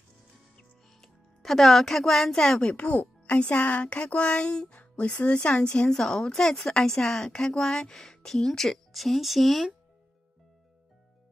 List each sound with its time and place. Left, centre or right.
1.0 s a woman's voice: centre
2.6 s speech: left
5.5 s a woman's voice: centre